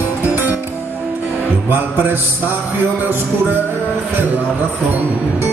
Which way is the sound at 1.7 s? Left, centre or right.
Right.